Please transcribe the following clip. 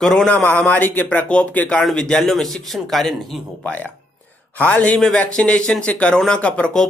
Corona महामारी के प्रकोप के कारण विद्यालयों में शिक्षण कार्य नहीं हो पाया। हाल ही में वैक्सीनेशन से कोरोना का प्रकोप।